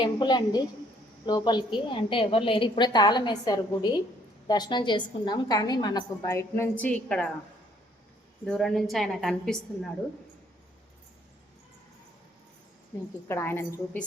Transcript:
Temple అండి. లోపలికి అంటే ఎవరు లేరు, ఇప్పుడే తాళం వేశారు గుడి. దర్శనం చేసుకున్నాం, కానీ మనకు బయట నుంచి ఇక్కడ దూరం నుంచి ఆయన కనిపిస్తున్నాడు. మీకు ఇక్కడ ఆయనను చూపిస్తాను.